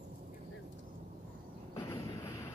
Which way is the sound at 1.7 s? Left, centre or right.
Centre.